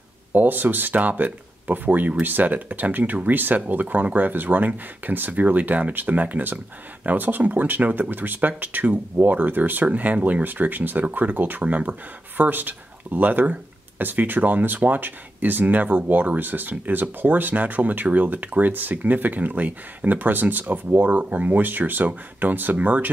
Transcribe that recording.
Also stop it before you reset it. Attempting to reset while the chronograph is running can severely damage the mechanism. Now, it's also important to note that with respect to water, there are certain handling restrictions that are critical to remember. First, leather, as featured on this watch, is never water resistant. It is a porous natural material that degrades significantly in the presence of water or moisture, so don't submerge it.